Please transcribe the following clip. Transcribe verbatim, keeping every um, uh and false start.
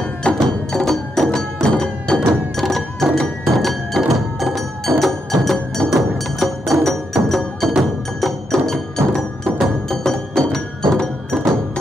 (no speech)